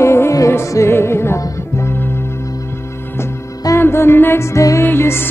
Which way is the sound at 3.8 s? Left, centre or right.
Left.